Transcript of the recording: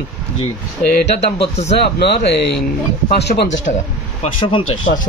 জি। এটার দাম পড়তেছে আপনার এই 550 টাকা। 550।